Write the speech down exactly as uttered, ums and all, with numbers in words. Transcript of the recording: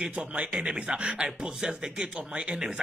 Gate of my enemies. I possess the gate of my enemies.